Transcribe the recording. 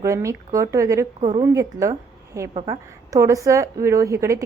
सगळं मी कट वगैरे करून घेतलं. हे बघा, थोडंसं व्हिडिओ इकडे.